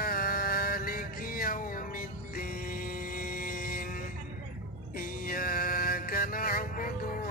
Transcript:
মালিকি ইয়াউমিদ্দিন। ইয়াকা না'বুদু।